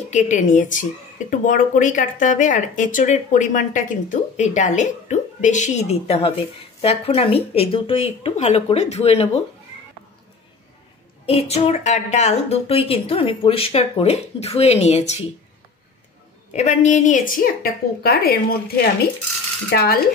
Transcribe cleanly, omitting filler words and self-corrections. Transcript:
কেটে নিয়েছি। একটু বড় করেই কাটতে হবে, আর এঁচোড়ের পরিমাণটা কিন্তু এই ডালে একটু বেশিই দিতে হবে। তো এখন আমি এই দুটোই একটু ভালো করে ধুয়ে নেব। এঁচোড় আর ডাল দুটোই কিন্তু আমি পরিষ্কার করে ধুয়ে নিয়েছি। এবার নিয়ে নিয়েছি একটা কুকার, এর মধ্যে আমি ডাল।